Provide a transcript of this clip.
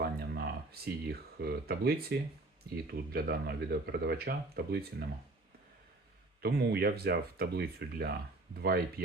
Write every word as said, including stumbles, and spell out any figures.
На всі їх таблиці, і тут для даного відеопередавача таблиці нема. Тому я взяв таблицю для два і п'ять.